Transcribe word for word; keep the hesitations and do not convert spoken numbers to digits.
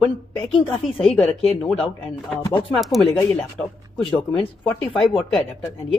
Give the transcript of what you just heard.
Packing काफी सही कर रखी है, no doubt. And box में आपको मिलेगा ये लैपटॉप, कुछ डॉक्यूमेंट्स, पैंतालीस वॉट का एडेप्टर एंड ये।